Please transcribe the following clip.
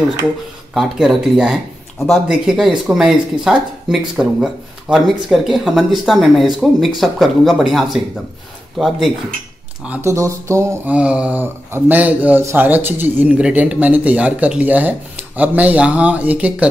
उसको काट के रख लिया है। अब आप देखिएगा इसको मैं इसके साथ मिक्स करूंगा और मिक्स करके हमंदिस्ता में मैं इसको मिक्सअप कर दूंगा बढ़िया से एकदम। तो आप देखिए। हाँ तो दोस्तों, अब मैं सारा चीज़ इंग्रेडिएंट मैंने तैयार कर लिया है। अब मैं यहाँ एक एक कर।